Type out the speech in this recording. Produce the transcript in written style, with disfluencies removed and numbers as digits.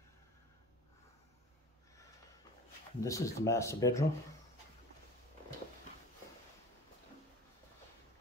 And this is the master bedroom.